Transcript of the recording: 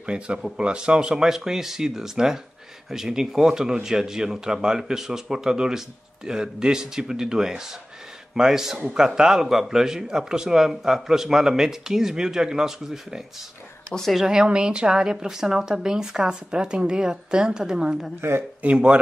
Frequentes na população são mais conhecidas, né? A gente encontra no dia a dia, no trabalho, pessoas portadoras desse tipo de doença. Mas o catálogo abrange aproximadamente 15 mil diagnósticos diferentes. Ou seja, realmente a área profissional está bem escassa para atender a tanta demanda, né? Embora